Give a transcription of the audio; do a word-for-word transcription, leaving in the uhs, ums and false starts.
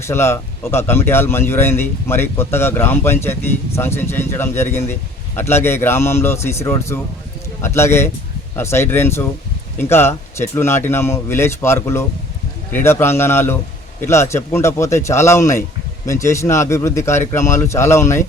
లక్షల ఒక committee hall మంజూరైంది. మరి కొత్తగా గ్రామ పంచాయతీ శాంక్షన్ చేయించడం జరిగింది. అట్లాగే గ్రామంలో సీసీ రోడ్సు, అట్లాగే సైడ్ డ్రైన్స్, ఇంకా చెట్లు నాటినాము, విలేజ్ పార్కులు, క్రీడా ప్రాంగణాలు, ఇట్లా చెప్పుకుంటా పోతే చాలా ఉన్నాయి. మేము చేసిన అభివృద్ధి కార్యక్రమాలు చాలా ఉన్నాయి.